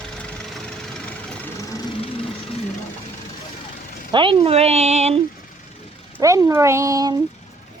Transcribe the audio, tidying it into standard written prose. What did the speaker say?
Rain, rain. Rain, rain.